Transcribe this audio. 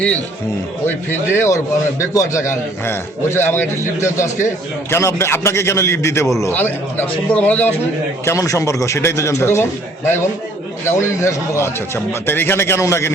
Field, ওই ফিল্ডে ওর মানে বেকুয়ার জায়গা আর কি। হ্যাঁ। বলছে আমাকে একটু লিফট দেন তো আজকে। কেন আপনাকে কেন লিফট দিতে বললো? আমি না, সম্পর্ক ভালো যে আমার সঙ্গে। কেমন সম্পর্ক সেটাই তো জানতে চাচ্ছি। ছোট বোন, ভাই বোন, এটা অনেকদিন ধরে সম্পর্ক আছে। আচ্ছা, তাহলে এখানে কেন ওনাকে?